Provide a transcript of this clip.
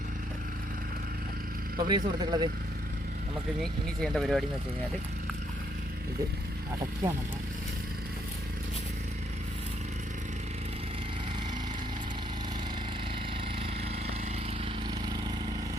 അപ്പോൾ പ്രിയ സുഹൃത്തുക്കളത്, നമുക്ക് ഇനി ചെയ്യേണ്ട പരിപാടി എന്ന് വെച്ച് കഴിഞ്ഞാൽ ഇത് അടയ്ക്കാന്നുള്ളതാണ്.